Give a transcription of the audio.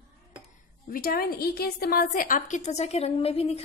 Vitamin E के इस्तेमाल से आपकी त्वचा के रंग में भी निखार।